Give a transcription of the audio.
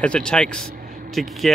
As it takes to get